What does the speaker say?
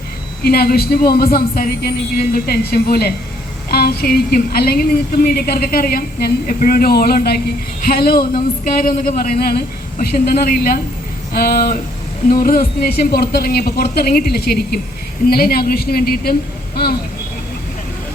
Inauguration പോകുമ്പോൾ സംസാരിക്കാൻ എനിക്ക് എന്തോ ടെൻഷൻ പോലെ. ശരിക്കും അല്ലെങ്കിൽ നിങ്ങൾക്ക് മീഡിയക്കാർക്കൊക്കെ അറിയാം, ഞാൻ എപ്പോഴും ഒരു ഓളം ഉണ്ടാക്കി ഹലോ നമസ്കാരം എന്നൊക്കെ പറയുന്നതാണ്. പക്ഷെ എന്താണെന്നറിയില്ല, 100 ദിവസത്തിന് ശേഷം പുറത്തിറങ്ങിയപ്പോൾ, പുറത്തിറങ്ങിയിട്ടില്ല ശരിക്കും. ഇന്നലെ ഇനാഗ്രേഷന് വേണ്ടിയിട്ട്.